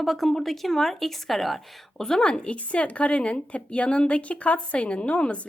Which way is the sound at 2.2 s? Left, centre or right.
Left.